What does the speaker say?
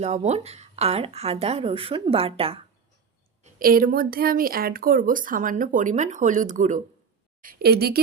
লবণ আর আদা রসুন বাটা। এর মধ্যে আমি অ্যাড করব সামান্য পরিমাণ হলুদ গুঁড়ো। এদিকে।